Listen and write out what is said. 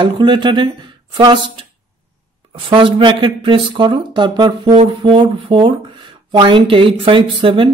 ক্যালকুলেটরে first bracket press করো, তারপর 444.857।